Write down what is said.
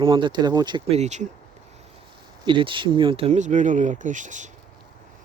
Ormanda telefon çekmediği için iletişim yöntemimiz böyle oluyor arkadaşlar.